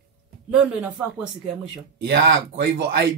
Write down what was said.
Leo ndo inafaa kuwa siku ya mwisho. Ya, kwa hivyo.